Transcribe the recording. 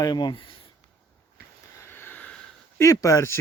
І перчик.